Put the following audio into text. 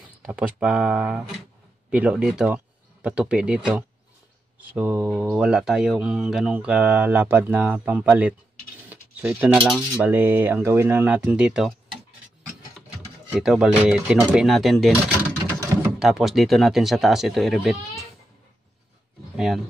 Tapos pa pilo dito, patupi dito. So wala tayong ganong kalapad na pampalit. So ito na lang, bale ang gawin lang natin dito. Dito bale tinupi natin din. Tapos dito natin sa taas ito i-rivet. Ayan.